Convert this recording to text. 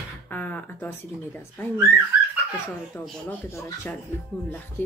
حتی اسید معده از بین می‌ره، فشار تا بالا که داره، چربی خون، لخته.